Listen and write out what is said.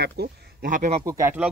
आपको वहाँ पे हम आपको कैटलॉग।